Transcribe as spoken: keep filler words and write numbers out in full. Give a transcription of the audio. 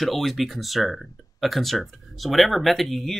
Should always be conserved. Uh, conserved. So whatever method you